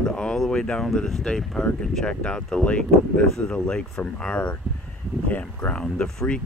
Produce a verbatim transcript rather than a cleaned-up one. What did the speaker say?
All the way down to the state park and checked out the lake. This is a lake from our campground, the free.